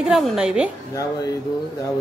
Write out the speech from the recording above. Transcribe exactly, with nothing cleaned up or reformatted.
గ్రాములు ఉన్నాయి ఇవి? యాభై ఐదు, యాభై.